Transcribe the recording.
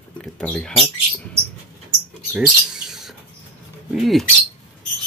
Kita lihat guys. Wih.